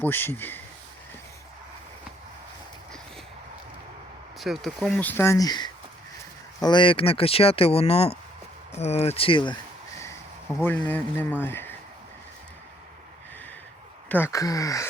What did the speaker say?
Пущені. Це в такому стані. Але як накачати, воно ціле. Гуль немає. Так.